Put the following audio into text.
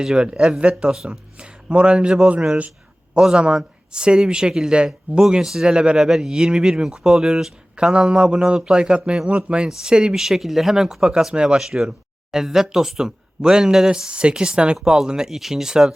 Verdi. Evet dostum. Moralimizi bozmuyoruz. O zaman seri bir şekilde bugün sizlerle beraber 21.000 kupa oluyoruz. Kanalıma abone olup like atmayı unutmayın. Seri bir şekilde hemen kupa kasmaya başlıyorum. Evet dostum. Bu elimde de 8 tane kupa aldım ve ikinci sırada.